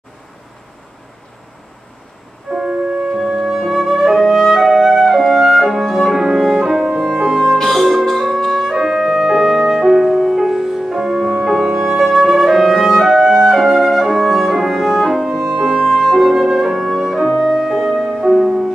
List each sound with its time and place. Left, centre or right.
2.5 s music: centre
3.3 s flute: centre
3.6 s music: centre
7.5 s music: centre
8.5 s music: centre